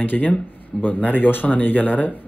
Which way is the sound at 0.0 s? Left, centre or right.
Left.